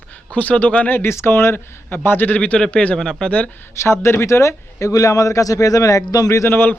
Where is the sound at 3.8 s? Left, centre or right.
Left.